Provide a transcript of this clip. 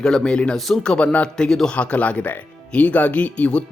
ಮೇಲಿನ ಸುಂಕವನ್ನ ತೆಗೆದುಹಾಕಲಾಗಿದೆ. ಹೀಗಾಗಿ ಈ